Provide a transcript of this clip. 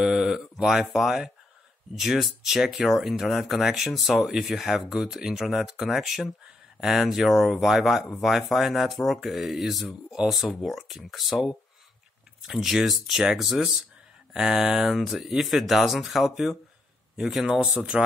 Wi-Fi, just check your internet connection. So if you have good internet connection and your Wi-Fi network is also working, so just check this. And if it doesn't help you, you can also try.